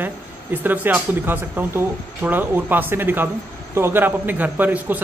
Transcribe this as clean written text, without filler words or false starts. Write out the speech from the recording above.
इस तरफ से आपको दिखा सकता हूँ, तो थोड़ा और पास से मैं दिखा दूँ। तो अगर आप अपने घर पर इसको